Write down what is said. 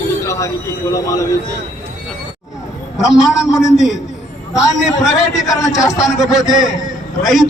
విగ్రహానికి పూలమాల వేసి బ్రహ్మాండంగా ఉంది. దాన్ని ప్రైవేటీకరణ చేస్తానికి పోతే రైతు.